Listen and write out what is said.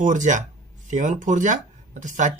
4 जा 7 4 जा, मतलब 7।